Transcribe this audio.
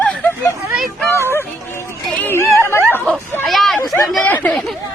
Aray ko! Iihi naman ako. Ayan, gusto niya yan eh.